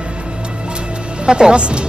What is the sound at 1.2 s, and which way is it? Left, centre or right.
Speech, right.